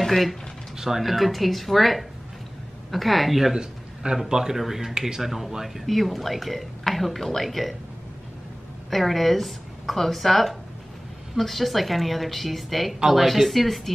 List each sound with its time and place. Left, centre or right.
0.0 s speech: centre
0.7 s a woman's voice: centre
3.5 s a man's voice: centre
8.9 s a woman's voice: centre